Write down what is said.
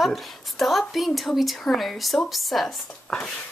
Stop being Toby Turner. You're so obsessed.